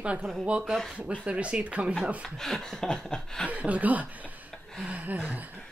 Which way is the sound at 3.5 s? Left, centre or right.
Right.